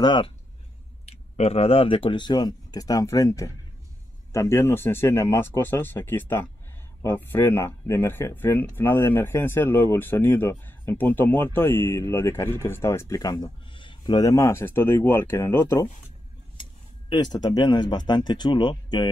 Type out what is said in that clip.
El radar de colisión que está enfrente también nos enseña más cosas. Aquí está frenado de emergencia, luego el sonido en punto muerto y lo de carril que se estaba explicando. Lo demás es todo igual que en el otro. Esto también es bastante chulo, que